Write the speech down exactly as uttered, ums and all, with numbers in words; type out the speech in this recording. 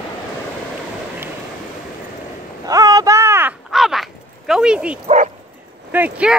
Oba! Oba! Go easy. Good girl.